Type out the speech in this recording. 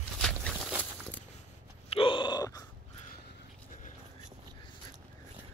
Oh.